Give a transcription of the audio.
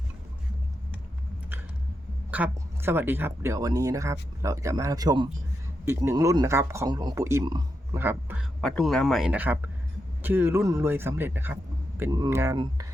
ครับ สวัสดีครับ เดี๋ยววันนี้นะครับ เราจะมารับชม อีกหนึ่งรุ่นนะครับ ของหลวงปู่อิ่มนะครับ วัดทุ่งนาใหม่นะครับ ชื่อรุ่นรวยสำเร็จนะครับ เป็นงาน